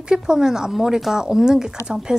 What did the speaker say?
히피펌에는 앞머리가 없는 게 가장